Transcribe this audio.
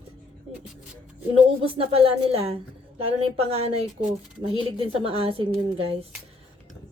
Inuubos na pala nila. Lalo na yung panganay ko. Mahilig din sa maasim yun, guys.